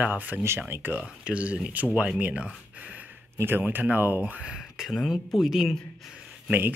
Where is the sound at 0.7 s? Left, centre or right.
Right.